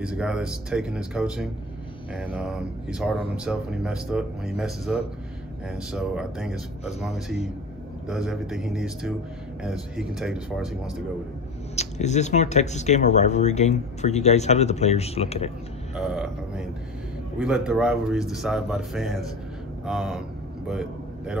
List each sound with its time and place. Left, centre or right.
0.0 s speech: centre
11.7 s speech: left
15.9 s speech: centre
19.9 s a sound: centre